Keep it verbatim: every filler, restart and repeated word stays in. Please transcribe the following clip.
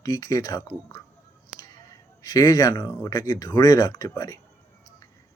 টিকে থাকুক, সে যেন ওটাকে ধরে রাখতে পারে।